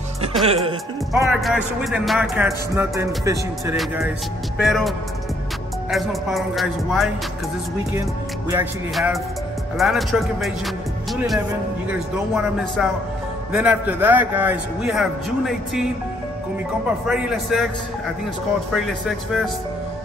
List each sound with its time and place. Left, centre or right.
0.5 s speech: centre
1.1 s speech: centre
17.0 s speech: centre
18.7 s speech: centre